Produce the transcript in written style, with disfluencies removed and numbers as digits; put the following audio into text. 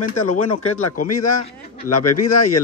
A lo bueno que es la comida, la bebida y el